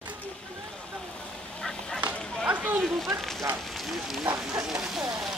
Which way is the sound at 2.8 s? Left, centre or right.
Centre.